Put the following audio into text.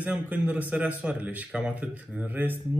Când răsărea soarele și cam atât. În rest, nu.